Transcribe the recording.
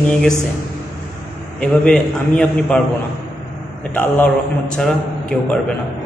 নিয়ে গেছে। এভাবে আমি আপনি পারবো না, এটা আল্লাহর রহমত ছাড়া কেউ পারবে না।